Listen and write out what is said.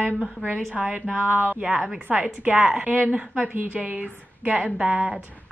I'm really tired now. Yeah, I'm excited to get in my PJs, get in bed,